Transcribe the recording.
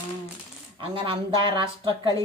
അങ്ങനെ അന്താരാഷ്ട്ര കളി.